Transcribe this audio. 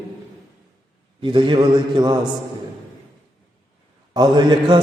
І дає великі ласки. Але яка